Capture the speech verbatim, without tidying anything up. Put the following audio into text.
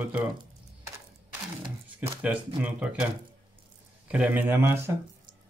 Būtų skystesnė, nu, tokia kreminė masė.